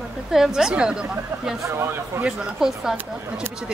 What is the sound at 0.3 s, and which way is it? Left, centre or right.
A woman's voice, centre.